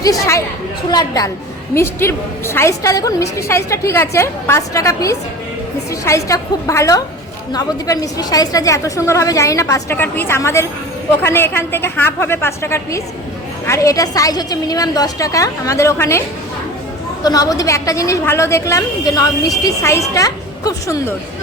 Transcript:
ছোলার ডাল, মিষ্টির সাইজটা দেখুন, মিষ্টির সাইজটা ঠিক আছে, 5 টাকা পিস। মিষ্টির সাইজটা খুব ভালো। নবদ্বীপের মিষ্টির সাইজটা যে এত সুন্দরভাবে জানি না, 5 টাকার পিস। আমাদের ওখানে এখান থেকে হাফ হবে 5 টাকার পিস। আর এটা সাইজ হচ্ছে মিনিমাম 10 টাকা আমাদের ওখানে। তো নবদ্বীপে একটা জিনিস ভালো দেখলাম যে মিষ্টির সাইজটা খুব সুন্দর।